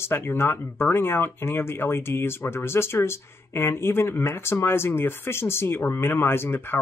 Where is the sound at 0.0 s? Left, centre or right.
Left.